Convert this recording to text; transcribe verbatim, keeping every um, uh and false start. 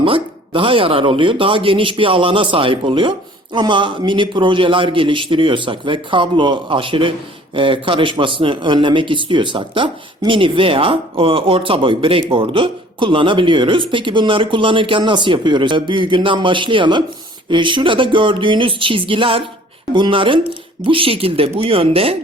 Daha yarar oluyor. Daha geniş bir alana sahip oluyor. Ama mini projeler geliştiriyorsak ve kablo aşırı e, karışmasını önlemek istiyorsak da mini veya orta boy breadboard'u kullanabiliyoruz. Peki bunları kullanırken nasıl yapıyoruz? Büyüğünden başlayalım. E, şurada gördüğünüz çizgiler, bunların bu şekilde bu yönde.